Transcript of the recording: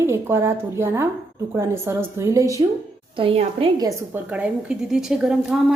એકવાર આ તુરિયાના ટુકડાને સરસ ધોઈ લઈશું. તો અહીંયા આપણે ગેસ ઉપર કઢાઈ મૂકી દીધી છે ગરમ થવા.